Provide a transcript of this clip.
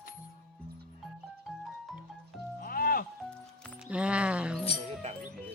อ้าว